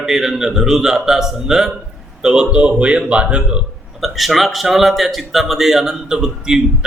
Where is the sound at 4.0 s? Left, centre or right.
Centre.